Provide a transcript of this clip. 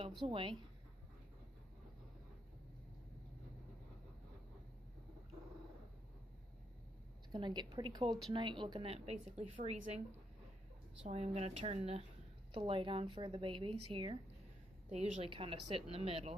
Away. It's gonna get pretty cold tonight, looking at basically freezing. So I am gonna turn the light on for the babies here. They usually kind of sit in the middle.